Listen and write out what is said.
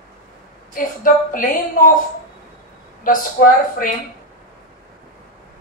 If the plane of the square frame